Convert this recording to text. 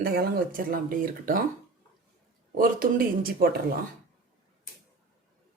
இந்த கிழங்கு வச்சிடலாம், அப்படியே இருக்கட்டும். ஒரு துண்டு இஞ்சி போட்டுடலாம்.